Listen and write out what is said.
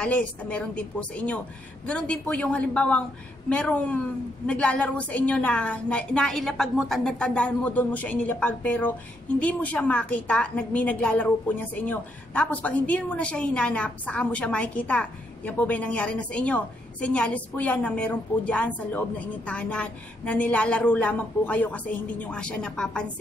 Na meron din po sa inyo. Ganon din po yung halimbawang merong naglalaro sa inyo na nailapag mo, tanda-tandaan mo, doon mo siya inilapag, pero hindi mo siya makita, may naglalaro po niya sa inyo. Tapos pag hindi mo na siya hinanap, saka mo siya makikita. Yan po ba yung nangyari na sa inyo? Senyales po yan na meron po dyan sa loob ng inyong tahanan na nilalaro lamang po kayo kasi hindi nyo nga siya napapansin.